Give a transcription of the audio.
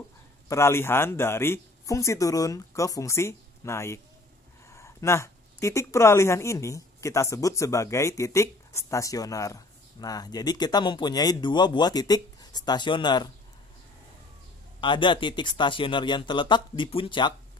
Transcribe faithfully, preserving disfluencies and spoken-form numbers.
Peralihan dari fungsi turun ke fungsi naik. Nah, titik peralihan ini kita sebut sebagai titik stasioner. Nah, jadi kita mempunyai dua buah titik stasioner. Ada titik stasioner yang terletak di puncak.